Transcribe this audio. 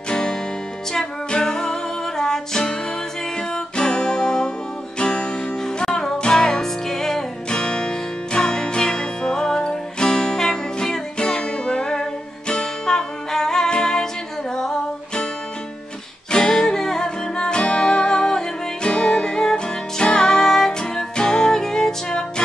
Whichever road I choose, you go. I don't know why I'm scared. I've been here before. Every feeling, every word, I've imagined it all. You never know if you never try to forget your